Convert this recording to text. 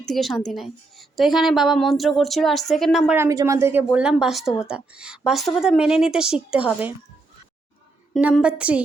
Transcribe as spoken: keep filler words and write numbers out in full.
থেকে শান্তি নাই। তো এখানে বাবা মন্ত্র করছিল। আর সেকেন্ড নাম্বার আমি তোমাদেরকে বললাম বাস্তবতা, বাস্তবতা মেনে নিতে শিখতে হবে। Number three.